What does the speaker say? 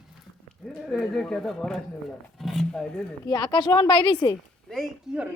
কি আকাশ ওখান বাইরেছে? এই কি?